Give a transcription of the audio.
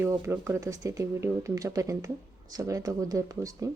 Upload करत असते ते व्हिडिओ तुमच्यापर्यंत सगळ्यात अगोदर पोहोचते.